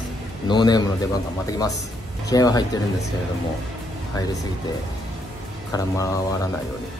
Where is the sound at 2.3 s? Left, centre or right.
Centre.